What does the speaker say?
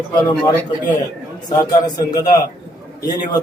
ಉತ್ಪನ್ನ ಮಾರುಕಟ್ಟೆ ಸಹಕಾರ ಸಂಘದ ಏನಿವತ್ತು.